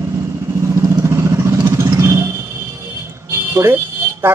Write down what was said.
ನೋಡಿ.